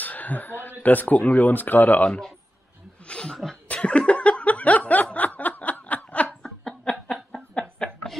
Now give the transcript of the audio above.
Das gucken wir uns gerade an.